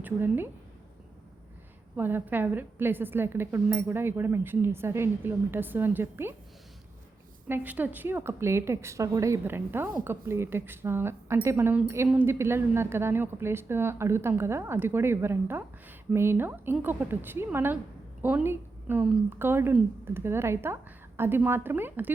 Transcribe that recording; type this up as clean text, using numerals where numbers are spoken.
చూడండి, వాళ్ళ ఫేవరెట్ ప్లేసెస్లో ఎక్కడెక్కడ ఉన్నాయి కూడా అవి కూడా మెన్షన్ చేశారు, ఎన్ని కిలోమీటర్స్ అని చెప్పి. నెక్స్ట్ వచ్చి ఒక ప్లేట్ ఎక్స్ట్రా కూడా ఇవ్వరంట. ఒక ప్లేట్ ఎక్స్ట్రా అంటే మనం ఏముంది పిల్లలు ఉన్నారు కదా అని ఒక ప్లేట్ అడుగుతాం కదా, అది కూడా ఇవ్వరంట మెయిన్. ఇంకొకటి వచ్చి మనం ఓన్లీ కర్డ్ ఉంటుంది కదా రైతా, అది మాత్రమే అది.